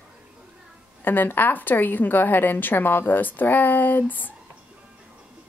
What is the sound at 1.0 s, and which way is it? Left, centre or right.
Speech, left.